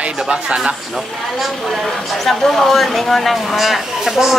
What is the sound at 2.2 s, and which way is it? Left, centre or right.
Speech, centre.